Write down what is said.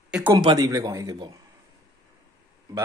Es compatible con Xbox.